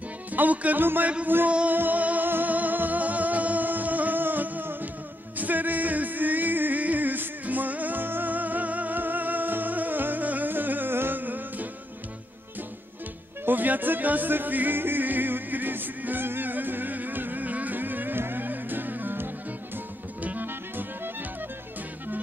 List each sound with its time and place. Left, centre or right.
0.3 s music: right
1.0 s a man's voice: right
1.7 s music: right
13.5 s music: right